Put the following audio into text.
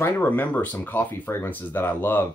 Trying to remember some coffee fragrances that I love.